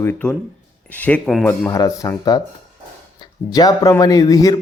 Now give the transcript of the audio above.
इथून शेख मोहम्मद महाराज सांगतात, ज्याप्रमाणे विहीर.